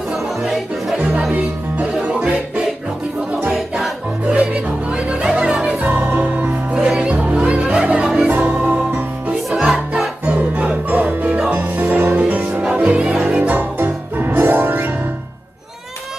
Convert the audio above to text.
De joyeux babis, de beaux bébés blancs qui font tomber d'un tous les bidons d'eau et de lait de la maison. Tous les bidons d'eau et de lait de la maison. Ils se battent à coups de beaux bidons, chevalier, chevalier.